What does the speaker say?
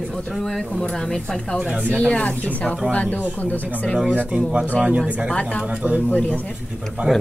Otro 9 como Radamel Falcao García, quizá jugando con dos extremos como, no sé, Duván Zapata, podría ser.